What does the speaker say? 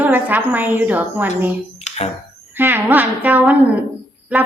ทรศัพท์ใหม่อยู่ดอกงวดนี้ ครับ ห่างเนาะ อันเก่ามัน